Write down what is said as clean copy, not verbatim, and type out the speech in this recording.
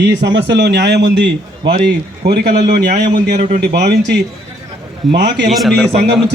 ఈ సమస్యలో న్యాయం ఉంది, వారి కోరికలలో న్యాయం ఉంది అనేటువంటి భావించి మాకు ఎవరు మీ సంఘం నుంచి.